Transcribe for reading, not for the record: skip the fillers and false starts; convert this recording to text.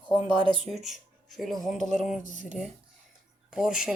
Honda RS3. Şöyle Honda'larımız dizili. Porsche.